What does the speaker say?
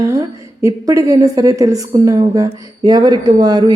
ఇప్పటికైనా సరే తెలుసుకున్నావుగా ఎవరికి వారు.